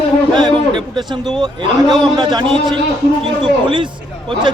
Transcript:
হ্যাঁ, এবং ডেপুটেশন দেবো। এর আগেও আমরা জানিয়েছি, কিন্তু পুলিশ হচ্ছে।